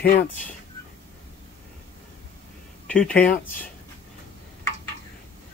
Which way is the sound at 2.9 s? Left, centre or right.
Centre.